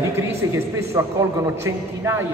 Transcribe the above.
Di crisi che spesso accolgono centinaia